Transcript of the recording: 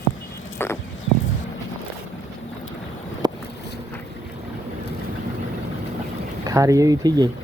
ખારી એવી થઈ ગઈ.